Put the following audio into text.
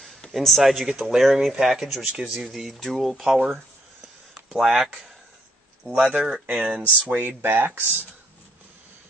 Inside you get the Laramie package, which gives you the dual power black leather and suede backs.